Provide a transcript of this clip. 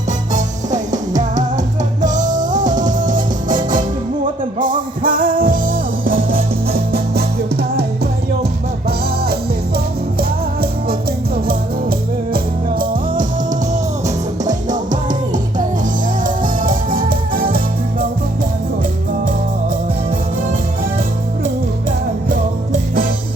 แต่งงานเถิดน้อง อย่ามัวแต่มองข้าม เดี๋ยวใต้มายมมาบานไม่สงสารก็ถึงสวรรค์เลยน้องทำไมน้องไม่แต่งงาน น้องต้องการคนหล่อ รูปร่างคงที่